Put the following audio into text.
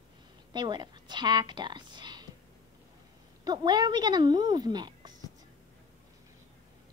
They would have attacked us. But where are we going to move next?